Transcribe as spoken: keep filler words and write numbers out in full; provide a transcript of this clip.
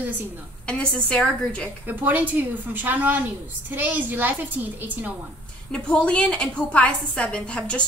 Signo. And this is Sarah Grujic. Reporting to you from Shanrah News. Today is July fifteenth, eighteen oh one. Napoleon and Pope Pius the seventh have just